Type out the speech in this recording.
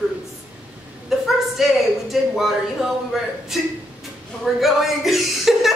Fruits. The first day we did water, you know, we were going.